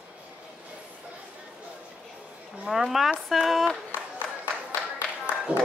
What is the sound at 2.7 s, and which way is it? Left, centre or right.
Speech, centre.